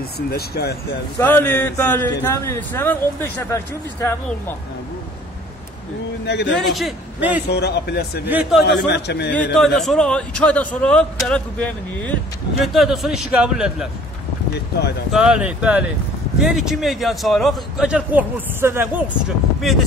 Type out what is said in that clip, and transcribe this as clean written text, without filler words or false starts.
Edilsin də şikayətləriniz. Bəli, bəli, təmin edilsin. Həmən 15 nəfər kimi biz təmin olunmaq. Bu nə qədər Deyir ki, sonra apellyasiya verir, 7 aydan sonra, 7 aydan sonra, 2 aydan sonra qərar qüvvəyə minir. 7 aydan sonra işi qəbul elədilər. 7 aydan sonra. Bəli, bəli. Deyirik ki, medianı çağıraq. Əgər qorxmursunuzsa, nə qorxursunuz ki? Media.